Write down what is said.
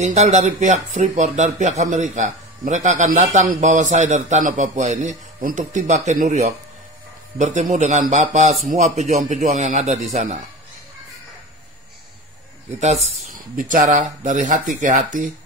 Tinggal dari pihak Freeport, dari pihak Amerika, mereka akan datang bawa saya dari tanah Papua ini untuk tiba ke New York, bertemu dengan Bapak, semua pejuang-pejuang yang ada di sana. Kita bicara dari hati ke hati.